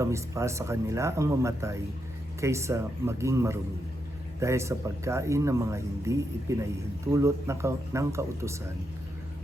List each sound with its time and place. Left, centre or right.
0.0 s speech: centre